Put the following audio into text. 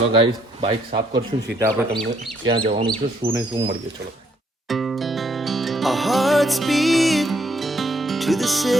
Guys, bike સાફ કરશું, સીધા આપણે તમને ક્યાં જવાનું છે, શું ને શું મળીએ. ચલો. Our hearts beat to the city.